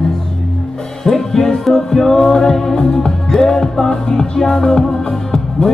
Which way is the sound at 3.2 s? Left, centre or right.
Centre.